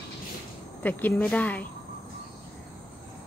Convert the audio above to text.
แต่กินไม่ได้